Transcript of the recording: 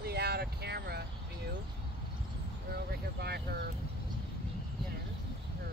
Out of camera view. We're over here by her pen, her.